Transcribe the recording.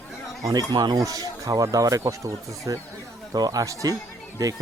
অনেক মানুষ খাবার দাবারে কষ্ট করতেছে, তো আসছি দেখে।